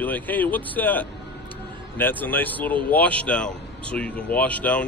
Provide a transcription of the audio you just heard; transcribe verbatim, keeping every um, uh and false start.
Be like, hey, what's that? And that's a nice little wash down, so you can wash down.